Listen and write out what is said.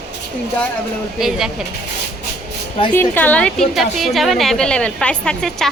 তিনটা অ্যাভেলেবল। এই দেখেন, তিন কালারে তিনটা পেয়ে যাবেন অ্যাভেলেবেল। প্রাইস থাকছে।